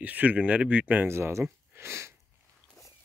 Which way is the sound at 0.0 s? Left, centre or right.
Right.